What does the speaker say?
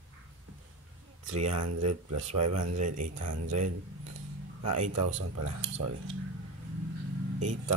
300 plus 500, 800. Ah, 8,000 pala. Sorry. 8,000.